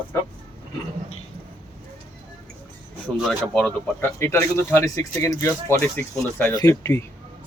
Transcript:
সুন্দর একটা বড় দোপাট্টা। এটার কিন্তু 36 থেকে ভিউয়ার্স 46 পর্যন্ত সাইজ আছে। 50।